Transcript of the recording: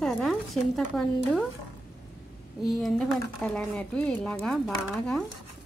సరే, చింతపండు ఈ ఎండుమిరపకాయలు అనేటివి ఇలాగా బాగా.